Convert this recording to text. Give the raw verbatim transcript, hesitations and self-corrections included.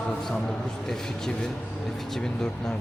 doksan dokuz F iki bin, F iki bin dört nerede?